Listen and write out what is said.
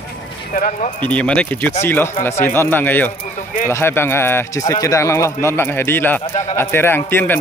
Pini mane kejutsi lo, lasi non abang yo. Lahai abang chesik chedang lang lo, non abang hedi la aterang tin pen.